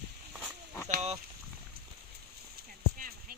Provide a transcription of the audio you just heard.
So.